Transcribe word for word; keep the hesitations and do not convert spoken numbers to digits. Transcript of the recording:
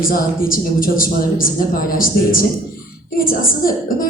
İmza attığı için ve bu çalışmalarını bizimle paylaştığı için. Evet, aslında Ömer